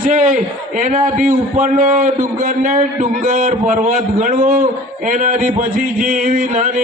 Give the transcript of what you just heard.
છે એનાથી ઉપરનો ડુંગરને ડુંગર પર્વત ગણવો. એનાથી પછી જે એવી નાની.